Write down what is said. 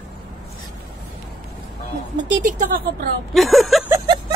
Magtitiktok ako, Prof.